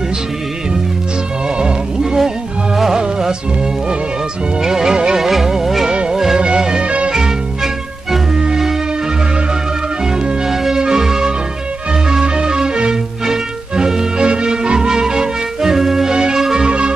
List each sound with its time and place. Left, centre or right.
1.6 s music: right
2.1 s music: centre
4.6 s music: centre
6.8 s music: right
7.2 s music: centre
10.4 s music: centre
12.6 s music: right
16.5 s music: right